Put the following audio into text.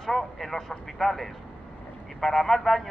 En los hospitales. Y para más daño.